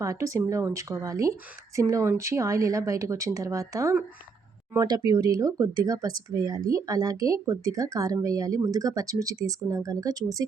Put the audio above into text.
పాటు సిమ్లో ఉంచుకోవాలి. సిమ్లో ఉంచి ఆయిల్ ఇలా బయటకు వచ్చిన తర్వాత టమోటా ప్యూరీలో కొద్దిగా పసుపు వేయాలి. అలాగే కొద్దిగా కారం వేయాలి. ముందుగా పచ్చిమిర్చి తీసుకున్నాం కనుక చూసి.